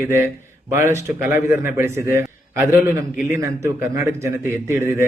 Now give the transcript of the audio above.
ಇದೆ, ಬಹಳಷ್ಟು ಕಲಾವಿದರನ್ನ ಬೆಳೆಸಿದೆ. ಅದರಲ್ಲೂ ನಮ್ ಗಿಲ್ಲಿನಂತೂ ಕರ್ನಾಟಕ ಜನತೆ ಎತ್ತಿ ಹಿಡಿದಿದೆ.